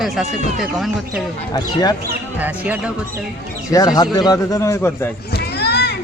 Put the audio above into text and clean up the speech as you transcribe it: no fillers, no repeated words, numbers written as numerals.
Subscribe করতে হবে, comment করতে হবে। আর শেয়ার? হ্যাঁ, শেয়ারটাও করতে হবে। শেয়ার হাত দিয়ে বাদে যেন এ করে দেয়।